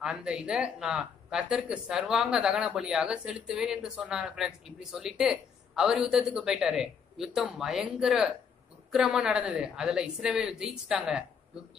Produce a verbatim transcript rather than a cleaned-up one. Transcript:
அந்த இதை நான் கர்த்தருக்கு சர்வாங்க தகன பலியாக செலுத்துவேன் என்று சொன்னார் ஃப்ரெண்ட்ஸ். இப்படி சொல்லிட்டு அவர் யுத்தத்துக்கு போயிட்டாரு. யுத்தம் பயங்கர உக்கிரமா நடந்தது. அதுல இஸ்ரவேல் ஜெயிச்சிட்டாங்க.